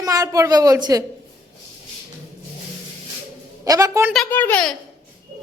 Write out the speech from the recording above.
মার পড়বে বলছে। এবার কোনটা পড়বে?